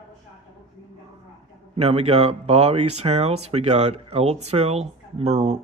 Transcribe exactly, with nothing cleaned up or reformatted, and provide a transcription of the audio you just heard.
Now we got Bobby's house. We got Elsa, Mar-